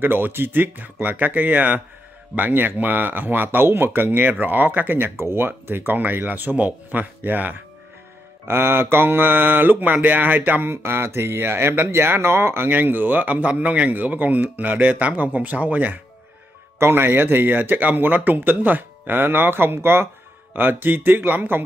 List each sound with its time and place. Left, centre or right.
0.0 s speech: right
5.9 s speech: right
8.5 s speech: right
12.7 s speech: right
16.7 s speech: right
20.5 s speech: right